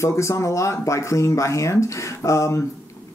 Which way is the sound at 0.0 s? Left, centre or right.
Left.